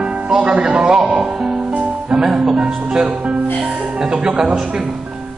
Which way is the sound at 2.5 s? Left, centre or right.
Right.